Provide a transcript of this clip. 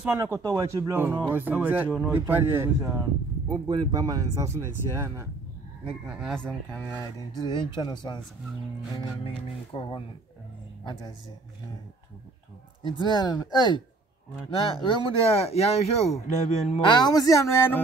Soma no kɔtɔ wɔ akyi blɛ no ɛwɔ akyiri no. Nipa deɛ, wobɔ nipa ma ne nsa so n'akyi a na n'asɛm ka no ayɛ den, nti deɛ yɛntwa no so ansa. Menkɔ hɔ no ata ase. Nti na no ei, na wei mu deɛ yɛanhwɛ o. Dabi, ɛnum. Ah, wɔn si ano yɛ no.